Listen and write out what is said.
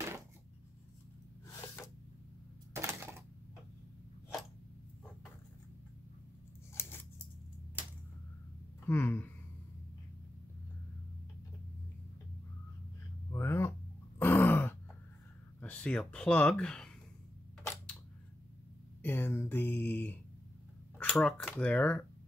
Well, I see a plug in the truck there.